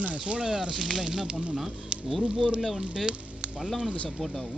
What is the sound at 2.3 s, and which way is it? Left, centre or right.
Speech, right.